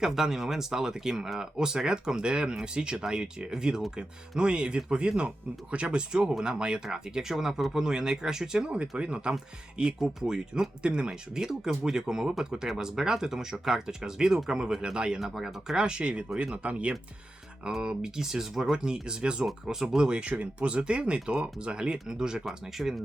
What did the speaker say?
В даний момент стала таким осередком, де всі читають відгуки. Ну і відповідно, хоча б з цього вона має трафік. Якщо вона пропонує найкращу ціну, відповідно там і купують. Ну, тим не менш, відгуки в будь-якому випадку треба збирати, тому що карточка з відгуками виглядає на порядок краще, і відповідно там є якийсь зворотній зв'язок. Особливо, якщо він позитивний, то взагалі дуже класно. Якщо він